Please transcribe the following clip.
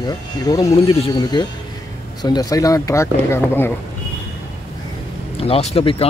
இதோட முடிஞ்சிடுச்சு உங்களுக்கு. ஸோ இந்த சைடான ட்ராக் இருக்காங்க பாருங்க. லாஸ்ட்டில் போய்.